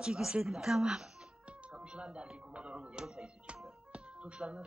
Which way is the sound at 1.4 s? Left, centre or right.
Right.